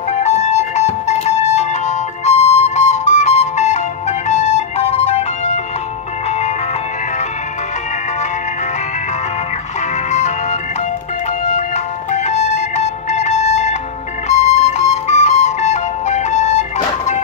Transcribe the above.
(no speech)